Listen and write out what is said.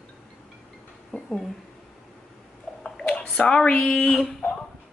Ooh. Sorry.